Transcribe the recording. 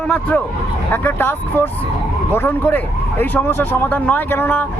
মাত্র একটা task force গঠন করে এই সমস্যার সমাধান নয়, কেননা।